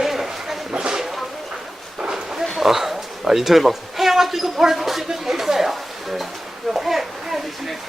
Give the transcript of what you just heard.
아, 인터넷 방송. 하얀 것도 있고 보라색도 있고 다 있어요. 네. 화약이.